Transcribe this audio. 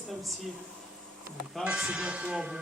Виставці, так себе пробував.